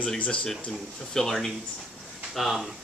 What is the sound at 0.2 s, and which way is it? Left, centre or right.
Speech, left.